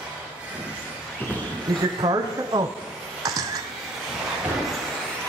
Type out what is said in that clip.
Is your car? Oh.